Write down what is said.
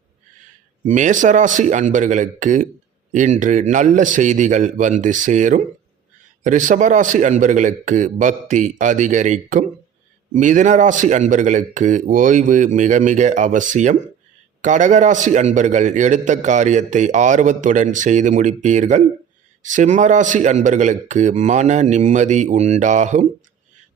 மேசராசி அன்பர்களுக்கு இன்று நல்ல செய்திகள் வந்து சேரும். ரிஷபராசி அன்பர்களுக்கு பக்தி அதிகரிக்கும். மிதுனராசி அன்பர்களுக்கு ஓய்வு மிக மிக அவசியம். கடகராசி அன்பர்கள் எடுத்த காரியத்தை ஆர்வத்துடன் செய்து முடிப்பீர்கள். சிம்மராசி அன்பர்களுக்கு மன நிம்மதி உண்டாகும்.